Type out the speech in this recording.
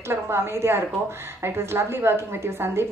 ரொம்ப அமைதியாக இருக்கும். It was lovely working with you, Sandeep.